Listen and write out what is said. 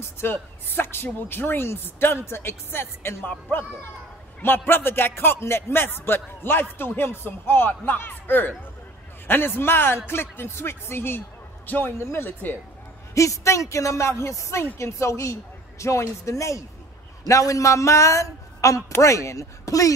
To sexual dreams done to excess, and my brother got caught in that mess, but life threw him some hard knocks early. And his mind clicked and switched, see, he joined the military. He's thinking I'm out here sinking, so he joins the Navy. Now in my mind, I'm praying, please.